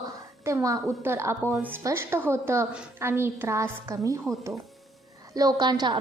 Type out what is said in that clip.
तेव्हा उत्तर आपोआप स्पष्ट होतं आणि त्रास कमी होतो. लोकांच्या.